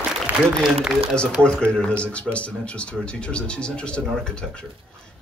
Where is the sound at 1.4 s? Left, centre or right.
Centre.